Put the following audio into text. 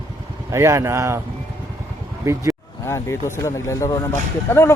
Ayan, video. Ayan, dito sila naglalaro ng basket. Anong